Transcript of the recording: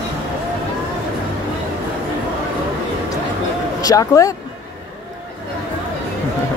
Chocolate?